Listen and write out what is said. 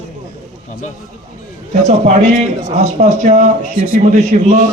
त्याचं पाणी आसपासच्या शेतीमध्ये शिरलं.